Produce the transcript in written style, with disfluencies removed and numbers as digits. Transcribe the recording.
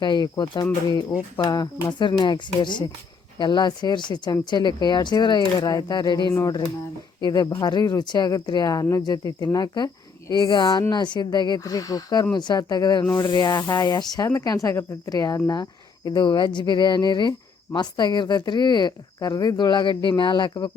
ಕಾಯಿ, ಕೊತ್ತಂಬರಿ, ಉಪ್ಪು ಮೊಸರ್ನ್ಯಾಗ ಸೇರಿಸಿ ಎಲ್ಲ ಸೇರಿಸಿ ಚಮಚಲಿ ಕೈ ಆಡ್ಸಿದ್ರೆ ಇದು ರಾಯ್ತ ರೆಡಿ ನೋಡ್ರಿ. ಇದು ಭಾರಿ ರುಚಿ ಆಗತ್ತೆ ರೀ ಆ ಅನ್ನದ ಜೊತೆ ತಿನ್ನಕ್ಕೆ. ಈಗ ಅನ್ನ ಸಿದ್ಧಾಗೈತ್ರಿ. ಕುಕ್ಕರ್ ಮುಚ್ಚ ತೆಗೆದ್ರೆ ನೋಡ್ರಿ, ಆಹಾ, ಎಷ್ಟು ಚಂದ ಕಾಣ್ಸಾಕತ್ತೈತ್ರಿ ಅನ್ನ. ಇದು ವೆಜ್ ಬಿರಿಯಾನಿ ರೀ, ಮಸ್ತಾಗಿರ್ತೈತ್ರಿ. ಕರ್ದಿದ್ದು ಉಳ್ಳಾಗಡ್ಡಿ ಮ್ಯಾಲೆ ಹಾಕ್ಬೇಕು.